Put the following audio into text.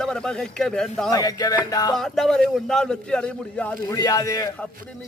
பகைக்க வேண்டாம், பகைக்க வேண்டாம். பாண்டவரை உன்னால் வெற்றி அடைய முடியாது முடியாது. அப்படின்னு.